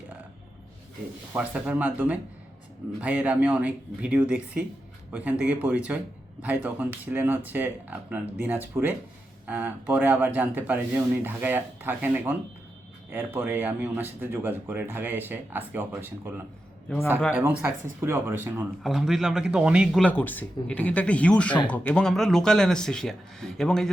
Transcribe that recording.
হোয়াটসঅ্যাপের মাধ্যমে ভাইয়ের আমি অনেক ভিডিও দেখছি, ওইখান থেকে পরিচয়। ভাই তখন ছিলেন হচ্ছে আপনার দিনাজপুরে, পরে আবার জানতে পারে যে উনি ঢাকায় থাকেন এখন। এরপরে আমি ওনার সাথে যোগাযোগ করে ঢাকায় এসে আজকে অপারেশন করলাম এবং সাকসেসফুলি অপারেশন হলো। আলহামদুলিল্লাহ, আমরা কিন্তু অনেকগুলা করছি, এটা কিন্তু একটা হিউজ সংখ্যক, এবং আমরা লোকাল অ্যানেস্থেশিয়া এবং এই যে।